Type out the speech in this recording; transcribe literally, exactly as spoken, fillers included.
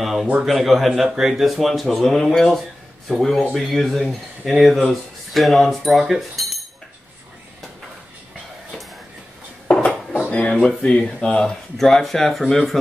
Uh, we're gonna go ahead and upgrade this one to aluminum wheels, so we won't be using any of those spin-on sprockets. And with the uh, drive shaft removed from